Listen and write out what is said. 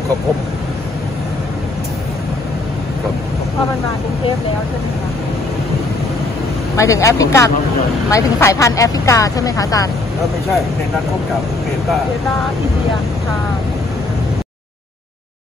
ก็พบ ครับ พอมันมากรุงเทพแล้วใช่ไหมคะ หมายถึงแอฟริกาหมายถึงสายพันธุ์แอฟริกาใช่ไหมคะอาจารย์ แล้วไม่ใช่ในนั้นเขากล่าวถึงเบต้า เบต้าอินเดียค่ะ